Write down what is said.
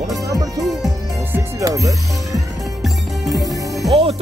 Bonus number 2 on $60 bet. Oh,